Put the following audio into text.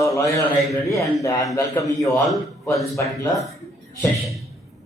Loyola Library, and I am welcoming you all for this particular session.